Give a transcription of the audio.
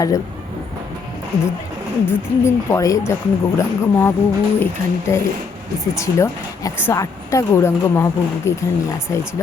দু তিন দিন পরে যখন গৌরাঙ্গ মহাপ্রভু এখানটায় এসেছিল, 108টা গৌরাঙ্গ মহাপ্রভুকে এখানে নিয়ে আসা হয়েছিল।